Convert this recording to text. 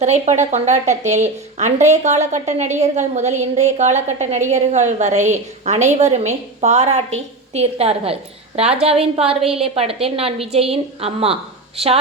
திரைப்பட கொண்டாட்டத்தில் அன்றைய காலகட்ட நடிகர்கள் முதல் இன்றைய காலகட்ட நடிகர்கள் வரை அனைவருமே பாராட்டி தீர்த்தார்கள். ராஜாவின் பார்வையிலே படத்தில் நான் விஜயின் அம்மா.